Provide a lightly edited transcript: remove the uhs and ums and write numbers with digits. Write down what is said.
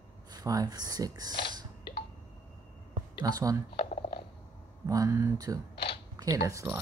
5, 6. Last one. 1, 2. Okay, that's the last.